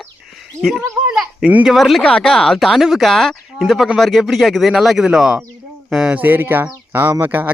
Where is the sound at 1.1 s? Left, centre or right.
Centre.